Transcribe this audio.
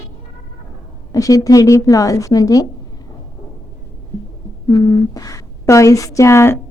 असे 3D flowers म्हणजे टॉईसच्या.